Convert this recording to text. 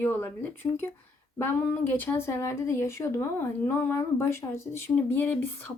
Olabilir. Çünkü ben bunu geçen senelerde de yaşıyordum ama hani normal bir baş ağrısıydı. Şimdi bir yere bir sap.